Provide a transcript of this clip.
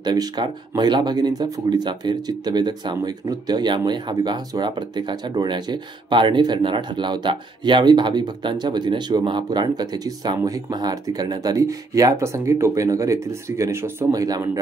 नृत्याविष्कार, महिला भगिनींचा फुगडीचा फेर, चित्तवेधक सामूहिक नृत्य यामुळे हा विवाह सोहळा प्रत्येकाच्या डोळ्याचे पारणे फिरणारा ठरला होता. यावेळी भाविक भक्तांच्या वतीने शिवमहापुराण कथेची सामूहिक महाआरती करण्यात आली. या प्रसंगी टोपेनगर येथील श्री गणेशोत्सव महिला मंडळ.